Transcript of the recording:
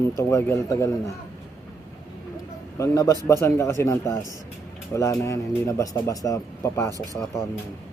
Tumagal-tagal na. Pag nabasbasan ka kasi ng taas, wala na yan, hindi na basta-basta papasok sa katawan mo yan.